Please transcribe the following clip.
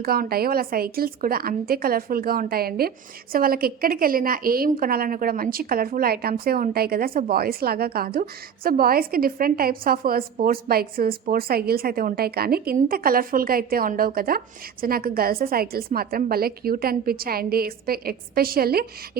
ఉంటాయి, వాళ్ళ సైకిల్స్ కూడా అంతే కలర్ఫుల్గా ఉంటాయండి. సో వాళ్ళకి ఎక్కడికి వెళ్ళినా ఏం కొనాలన్నా కూడా మంచి కలర్ఫుల్ ఐటమ్సే ఉంటాయి కదా. సో బాయ్స్ లాగా కాదు. సో బాయ్స్కి different types of sports bikes, sports cycles అయితే ఉంటాయి, కానీ ఇంత కలర్ఫుల్గా అయితే ఉండవు కదా. సో నాకు గర్ల్స్ సైకిల్స్ మాత్రం భలే క్యూట్ అనిపించాయండి. ఎస్పెషల్లీ.